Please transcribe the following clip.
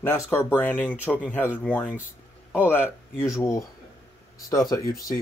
NASCAR branding, choking hazard warnings, all that usual stuff that you'd see.